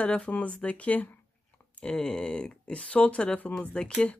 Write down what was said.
Sol tarafımızdaki.